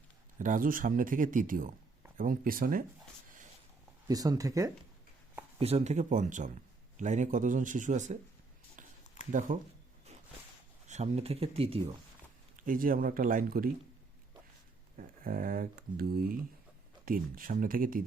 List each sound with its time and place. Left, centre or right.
0.3 s speech: right
4.1 s speech: centre
5.5 s speech: right
9.2 s a sound: left
10.8 s speech: right
12.5 s speech: right
14.9 s speech: right